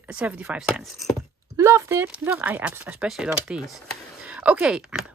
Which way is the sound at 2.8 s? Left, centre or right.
Right.